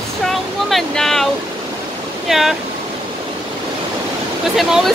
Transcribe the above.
Strong woman now. Yeah. Because I'm always